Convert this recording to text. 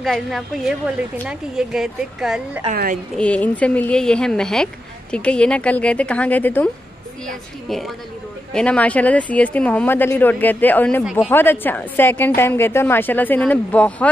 Guys मैं आपको ये बोल रही थी ना कि ये गए थे कल, ये इनसे मिलिए, ये है महक, ठीक है। ये ना कल गए थे, कहाँ गए थे तुम? ये ना माशाल्लाह से CST Mohammad Ali road गए थे और उन्हें बहुत अच्छा, सेकंड टाइम गए थे और माशाल्लाह से इन्होंने बहुत।